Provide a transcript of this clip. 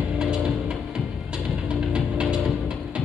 (no speech)